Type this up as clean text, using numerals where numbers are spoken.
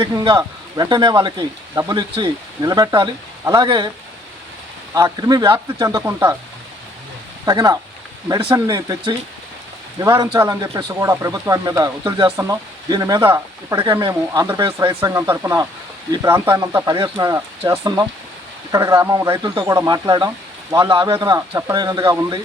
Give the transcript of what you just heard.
ప్రత్యేకంగా వెంటనే వాళ్ళకి డబ్బులు ఇచ్చి నిలబెట్టాలి. అలాగే ఆ క్రిమి వ్యాప్తి చెందకుండా తగిన మెడిసిన్ని తెచ్చి నివారించాలని చెప్పేసి కూడా ప్రభుత్వాన్ని మీద ఒత్తిడి చేస్తున్నాం. దీని మీద ఇప్పటికే మేము ఆంధ్రప్రదేశ్ రైతు సంఘం తరఫున ఈ ప్రాంతాన్ని అంతా పర్యటన చేస్తున్నాం. ఇక్కడ గ్రామం రైతులతో కూడా మాట్లాడాం. వాళ్ళ ఆవేదన చెప్పలేనందుగా ఉంది.